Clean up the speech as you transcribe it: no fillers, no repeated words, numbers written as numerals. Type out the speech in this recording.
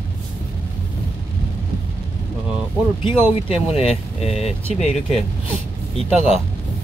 오늘 비가 오기 때문에 집에 이렇게 있다가.